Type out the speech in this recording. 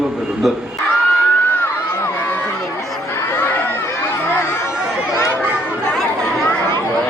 అందరు.